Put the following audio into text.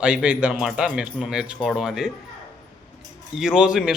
అయిపోయిద్ది అనమాట మిషన్ నేర్చుకోవడం అది. ఈరోజు.